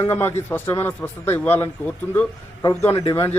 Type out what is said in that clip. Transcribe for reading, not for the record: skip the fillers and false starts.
మాకు స్పష్టమైన స్పష్టత ఇవ్వాలని కోరుతుంటూ ప్రభుత్వాన్ని డిమాండ్.